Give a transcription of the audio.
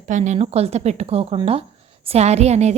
నేను కొలత పెట్టుకోకుండా శారీ అనేది.